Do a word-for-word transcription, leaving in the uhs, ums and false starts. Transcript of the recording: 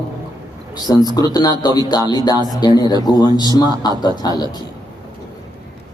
સંસ્કૃતના કવિ કાલિદાસ, એણે રઘુવંશમાં આ કથા લખી.